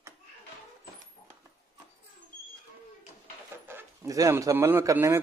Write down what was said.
इसे हम संभल में करने में।